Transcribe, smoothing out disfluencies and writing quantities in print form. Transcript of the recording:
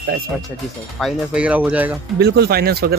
है इसमें। अच्छा जी सर, फाइनेंस वगैरह हो जाएगा? बिल्कुल फाइनेंस वगैरह।